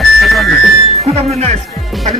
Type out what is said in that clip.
Comprendre nga, ku def lu nice.